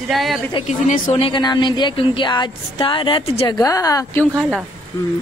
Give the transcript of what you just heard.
रहा है, अभी तक किसी ने सोने का नाम नहीं लिया क्योंकि आज था रतजगा। क्यों खाला?